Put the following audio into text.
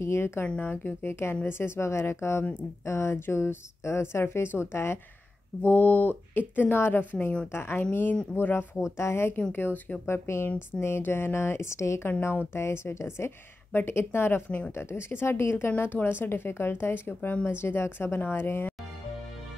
Deal करना, क्योंकि canvases वगैरह का जो सरफेस होता है वो इतना रफ़ नहीं होता। I mean वो रफ़ होता है क्योंकि उसके ऊपर पेंट्स ने जो है ना स्टे करना होता है इस वजह से, बट इतना रफ़ नहीं होता। तो इसके साथ डील करना थोड़ा सा डिफ़िकल्ट था। इसके ऊपर हम मस्जिद अक्सा बना रहे हैं।